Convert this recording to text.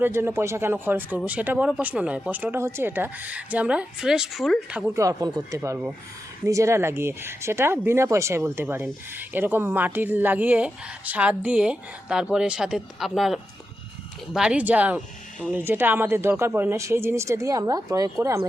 জন্য পয়সা কেন খরচ করব সেটা বড় প্রশ্ন নয়। প্রশ্নটা হচ্ছে এটা যে আমরা ফ্রেশ ফুল ঠাকুরকে অর্পণ করতে পারবো নিজেরা লাগিয়ে, সেটা বিনা পয়সায় বলতে পারেন। এরকম মাটি লাগিয়ে সার দিয়ে তারপরে সাথে আপনার বাড়ির যেটা আমাদের দরকার পড়ে না সেই জিনিসটা দিয়ে আমরা প্রয়োগ করে আমরা।